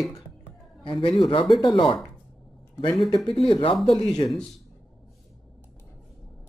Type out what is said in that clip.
And when you rub it a lot, when you typically rub the lesions,